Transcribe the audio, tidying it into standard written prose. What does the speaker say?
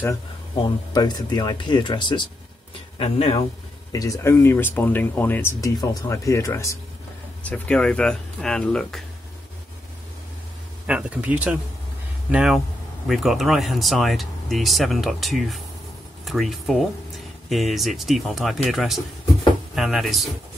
On both of the IP addresses, and now it is only responding on its default IP address. So if we go over and look at the computer, now we've got the right hand side, the 7.234 is its default IP address, and that is